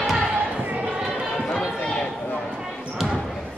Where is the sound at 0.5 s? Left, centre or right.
Right.